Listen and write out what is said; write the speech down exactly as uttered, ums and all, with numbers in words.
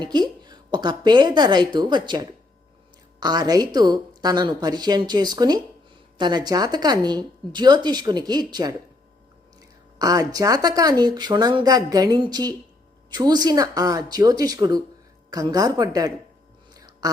ఒక పేద రైతు వచ్చాడు. ఆ రైతు తనను పరిచయం చేసుకుని తన జాతకాన్ని జ్యోతిష్కునికి ఇచ్చాడు. ఆ జాతకాన్ని క్షుణ్ణంగా గణించి చూసిన ఆ జ్యోతిష్కుడు కంగారు పడ్డాడు.